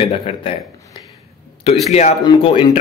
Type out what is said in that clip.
पैदा करता है, तो इसलिए आप उनको।